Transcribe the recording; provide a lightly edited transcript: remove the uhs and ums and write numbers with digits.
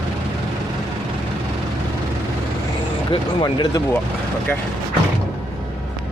നമുക്ക് വണ്ടി എടുത്ത് പോവാം. ഓക്കെ.